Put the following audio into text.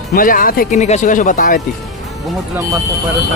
मजा आथे कि नहीं, कछु कछु बतावे ती। बहुत लंबा सफर है।